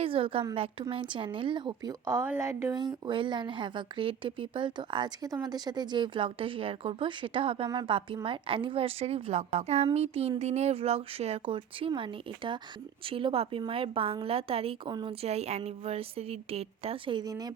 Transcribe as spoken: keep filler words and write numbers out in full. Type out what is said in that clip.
Welcome back to my channel. Hope you all are doing well and have a great day, people. তো আজকে তোমাদের সাথে যে ভ্লগটা share করব, সেটা হবে আমার বাপি মায়ের অ্যানিভার্সারি ভ্লগ। আমি তিন দিনের ভ্লগ শেয়ার করছি, মানে এটা ছিল বাপি মায়ের বাংলা তারিখ অনুযায়ী অ্যানিভার্সারি ডেটটা, সেই দিনে।